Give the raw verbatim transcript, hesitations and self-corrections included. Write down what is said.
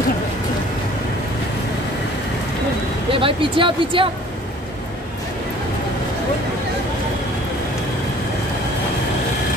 ए भाई पीछे आ, पीछे आ।